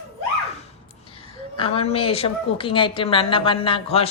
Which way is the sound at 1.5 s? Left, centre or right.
Centre.